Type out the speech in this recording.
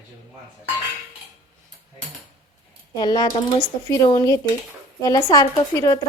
याला आता मस्त फिरवून घेते. याला सारखं फिरवत.